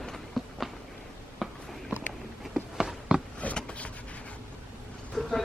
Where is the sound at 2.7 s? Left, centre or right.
Centre.